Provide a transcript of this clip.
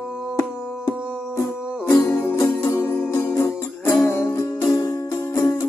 (no speech)